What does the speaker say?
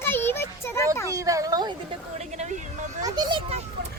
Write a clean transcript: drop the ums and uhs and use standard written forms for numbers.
ഈ വെള്ളവും ഇതിന്റെ കൂടെ ഇങ്ങനെ വീഴുന്നത്.